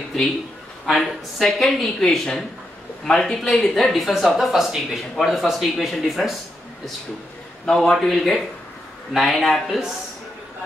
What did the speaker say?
3, and second equation multiply with the difference of the first equation. What is the first equation difference? Is 2. Now what you will get? 9 apples.